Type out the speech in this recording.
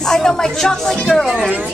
I know my chocolate girl.